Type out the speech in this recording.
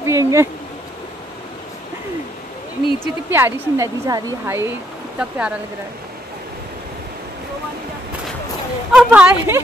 पियेंगे। नीचे इतनी प्यारी सी नदी जा रही है, हाय कितना प्यारा लग रहा है। ओ भाई।